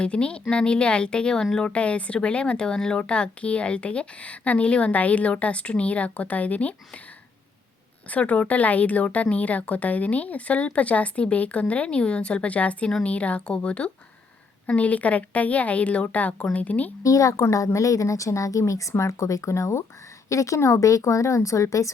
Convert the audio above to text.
ಇದ್ದೀನಿ. ನಾನಿಲ್ಲಿ ಅಳತೆಗೆ ಒಂದು ಲೋಟ ಹೆಸರುಬೇಳೆ ಮತ್ತು ಒಂದು ಲೋಟ ಅಕ್ಕಿ ಅಳತೆಗೆ ನಾನಿಲ್ಲಿ ಒಂದು 5 ಲೋಟ ಅಷ್ಟು ನೀರು ಹಾಕ್ಕೋತಾ ಇದ್ದೀನಿ. ಸೊ ಟೋಟಲ್ 5 ಲೋಟ ನೀರು ಹಾಕ್ಕೋತಾ ಇದ್ದೀನಿ. ಸ್ವಲ್ಪ ಜಾಸ್ತಿ ಬೇಕಂದರೆ ನೀವು ಒಂದು ಸ್ವಲ್ಪ ಜಾಸ್ತಿನೂ ನೀರು ಹಾಕ್ಕೋಬೋದು. ನಾನಿಲ್ಲಿ ಕರೆಕ್ಟಾಗಿ 5 ಲೋಟ ಹಾಕ್ಕೊಂಡಿದ್ದೀನಿ. ನೀರು ಹಾಕ್ಕೊಂಡಾದ್ಮೇಲೆ ಇದನ್ನು ಚೆನ್ನಾಗಿ ಮಿಕ್ಸ್ ಮಾಡ್ಕೋಬೇಕು ನಾವು. ಇದಕ್ಕೆ ನಾವು ಬೇಕು ಅಂದರೆ ಒಂದು ಸ್ವಲ್ಪ.